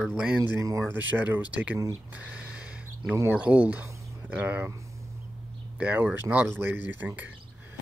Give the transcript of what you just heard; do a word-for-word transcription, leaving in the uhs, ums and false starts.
Lands anymore. The shadow has taken no more hold. Uh, the hour is not as late as you think.